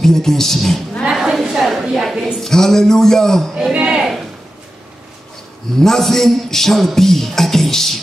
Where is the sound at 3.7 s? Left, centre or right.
Right.